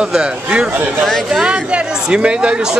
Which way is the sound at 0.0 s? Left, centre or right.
Centre.